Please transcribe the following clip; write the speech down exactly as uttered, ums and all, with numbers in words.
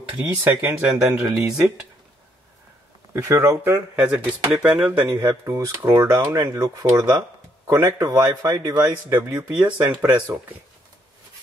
Three seconds and then release it. If your router has a display panel, then you have to scroll down and look for the connect Wi-Fi device W P S and press OK.